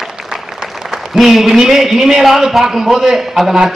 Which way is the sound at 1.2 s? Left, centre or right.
Centre.